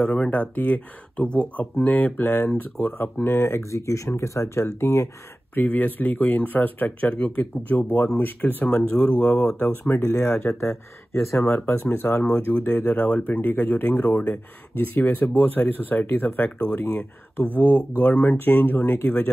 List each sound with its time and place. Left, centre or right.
0.0 s speech: centre; by 5.1 s left
5.5 s speech: left
9.6 s speech: left